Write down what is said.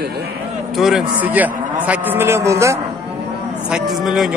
To'rtinchisiga 8 million bo'ldi. 8 millionga.